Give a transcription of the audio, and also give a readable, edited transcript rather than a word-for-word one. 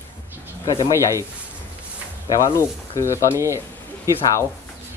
ก็จะไม่ใหญ่ แต่ว่าลูกคือตอนนี้พี่สาว